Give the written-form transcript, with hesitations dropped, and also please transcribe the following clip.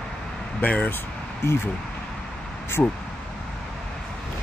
bears evil fruit.